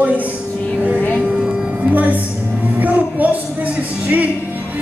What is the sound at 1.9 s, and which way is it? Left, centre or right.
Speech, right.